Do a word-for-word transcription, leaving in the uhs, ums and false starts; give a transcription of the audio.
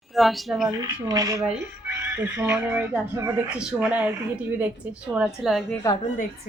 তো আসলাম আমি সুমনাদের বাড়ি। তো সুমনের বাড়িতে আসার পর দেখছি সুমনা একদিকে টিভি দেখছে, সুমনার ছেলে আরেকদিকে কার্টুন দেখছে।